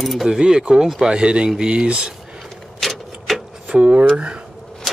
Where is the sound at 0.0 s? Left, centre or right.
Centre.